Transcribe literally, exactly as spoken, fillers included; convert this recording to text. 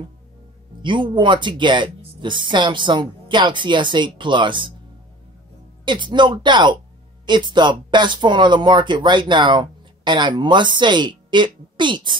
You want to get the Samsung Galaxy S eight Plus. It's no doubt it's the best phone on the market right now, and I must say it beats